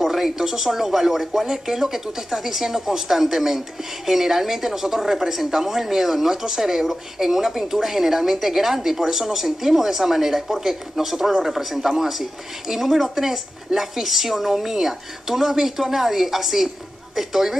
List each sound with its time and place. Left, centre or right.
0.0 s speech: centre